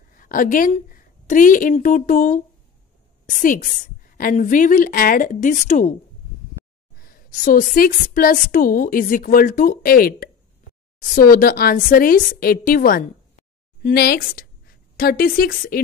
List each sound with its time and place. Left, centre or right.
0.2 s a woman's voice: left
7.0 s speech: left